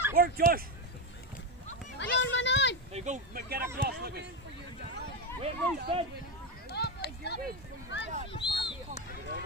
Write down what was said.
Work, Josh. Man on, man on. There you go. Get across, Lucas. Wait, move, Fed.